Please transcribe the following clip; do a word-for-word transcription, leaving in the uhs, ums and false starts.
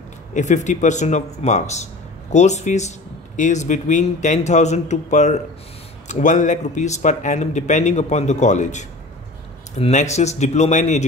A fifty percent of marks. Course fees is between ten thousand to per one lakh rupees per annum depending upon the college. Next is diploma in education.